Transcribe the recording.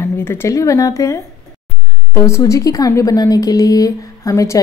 तो चलिए बनाते हैं। तो सूजी की खांडवी बनाने के लिए हमें चाहिए।